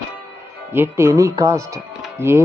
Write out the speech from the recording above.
At any cost A.